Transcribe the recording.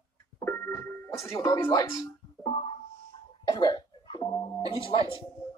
What's the deal with all these lights? Everywhere. I need to light.